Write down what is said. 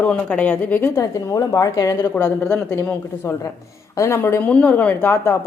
ஒன்றும் கிடையாது. வெகுளித்தனத்தின் மூலம் வாழ்க்கை இழந்துடக்கூடாதுன்றதை நான் தெளிவாக உங்ககிட்ட சொல்கிறேன். அதாவது நம்மளுடைய முன்னோர்கள், தாத்தா.